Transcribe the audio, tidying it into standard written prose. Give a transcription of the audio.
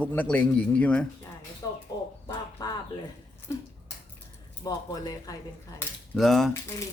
พวกนักเลงหญิงใช่ไหม ใช่ตบอกป้าบป้าบเลย บอกหมดเลยใครเป็นใคร เหรอ ไม่มี